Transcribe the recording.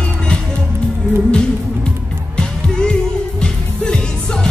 Please, please.